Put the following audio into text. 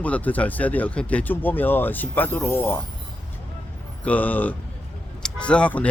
보다 더 잘 써야 돼요. 그냥 대충 보면 신바도로 그 써갖고.